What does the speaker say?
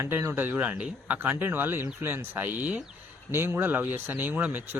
Content ఉంటుంది చూడండి, ఆ కంటెంట్ వల్ల ఇన్ఫ్లుయెన్స్ అయ్యి నేను కూడా లవ్ చేస్తాను, నేను కూడా మెచ్యూర్.